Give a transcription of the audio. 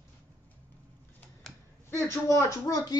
Future Watch rookie.